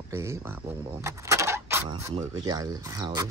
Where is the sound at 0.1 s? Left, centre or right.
Centre.